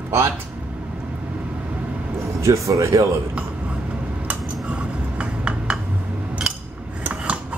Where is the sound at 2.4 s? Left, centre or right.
Right.